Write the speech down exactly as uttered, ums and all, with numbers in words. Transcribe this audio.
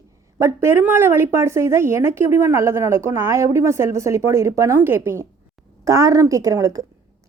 But பெருமாளை வழிபாடு செய்தால் எனக்கு எப்படிமா நல்லது நடக்கும், நான் எப்படிமா செல்வ செழிப்போடு இருப்பேனும் கேட்பீங்க. காரணம் கேட்குறவங்களுக்கு.